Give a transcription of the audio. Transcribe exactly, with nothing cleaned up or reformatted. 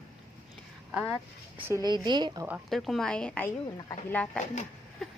At si Lady, oh, after kumain, ayun, nakahilata na.